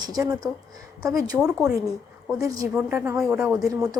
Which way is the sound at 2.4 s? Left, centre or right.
Centre.